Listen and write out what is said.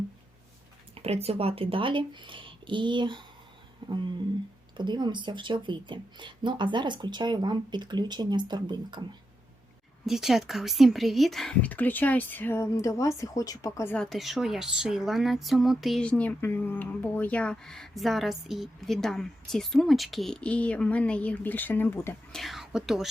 Працювати далі і подивимося, що вийде. Ну, а зараз включаю вам підключення з торбинками. Дівчатка, усім привіт! Підключаюсь до вас і хочу показати, що я шила на цьому тижні, бо я зараз і віддам ці сумочки, і в мене їх більше не буде. Отож,